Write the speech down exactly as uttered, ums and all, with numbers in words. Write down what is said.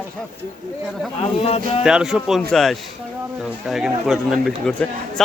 তেরোশো পঞ্চাশ। তো কাকা কিন্তু পুরাতন ধান বিক্রি করছে।